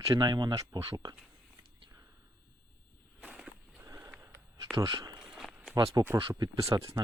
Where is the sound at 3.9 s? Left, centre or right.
Right.